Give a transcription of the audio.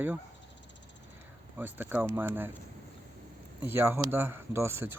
Ось така у мене ягода, досить.